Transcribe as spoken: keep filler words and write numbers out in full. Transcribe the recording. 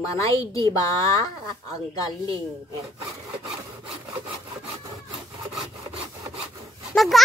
Manay, di ba? Ang galing. Mag.